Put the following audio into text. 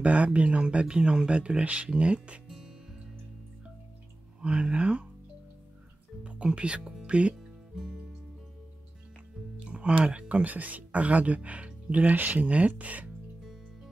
Bas, bien en bas, bien en bas de la chaînette. Voilà. Pour qu'on puisse couper. Voilà, comme ceci, à ras de la chaînette.